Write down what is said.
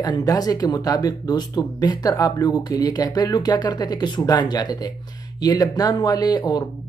अंदाजे के मुताबिक दोस्तों बेहतर आप लोगों के लिए क्या है, पहले लोग क्या करते थे कि सूडान जाते थे, ये लबनान वाले और।